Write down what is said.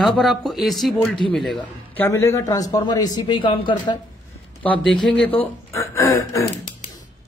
यहां पर आपको एसी वोल्ट ही मिलेगा। क्या मिलेगा? ट्रांसफार्मर एसी पे ही काम करता है। तो आप देखेंगे तो।